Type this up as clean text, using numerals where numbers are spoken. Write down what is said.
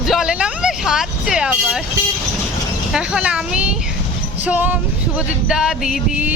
জলে নামবে সাজছে আবার। এখন আমি, সোম, শুভজিৎ দা, দিদি,